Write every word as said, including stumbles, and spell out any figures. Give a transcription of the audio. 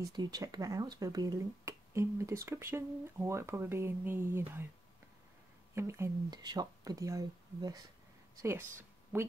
Do check that out. There'll be a link in the description, or it'll probably be in the, you know, in the end shop video of this. So yes, week.